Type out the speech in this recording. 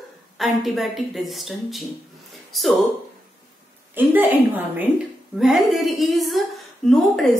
antibiotic resistant gene. So in the environment, when there is no presence